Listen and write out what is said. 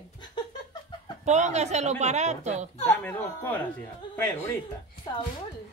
Póngaselo barato. Dame dos coras, hija. Pero ahorita. Saúl.